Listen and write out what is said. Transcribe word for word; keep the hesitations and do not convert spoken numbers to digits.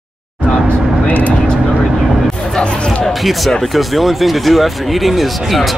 Pizza, because the only thing to do after eating is eat.